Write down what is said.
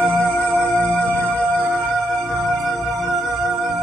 (no speech)